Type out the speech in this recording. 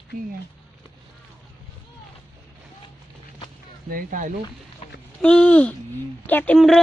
นี่ไง ไหนถ่ายรูป นี่ แกะเต็มเลย